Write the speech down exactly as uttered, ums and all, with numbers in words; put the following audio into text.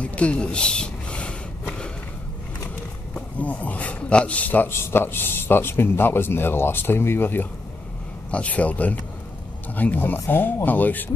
Like this. Oh, that's, that's, that's, that's been, that wasn't there the last time we were here. That's fell down. I think that, that looks.